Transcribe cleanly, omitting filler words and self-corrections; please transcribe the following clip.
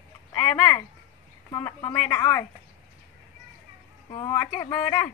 ផ្អែមហ៎មកម៉ែដាក់ឲ្យអូអត់ចេះបើទេ។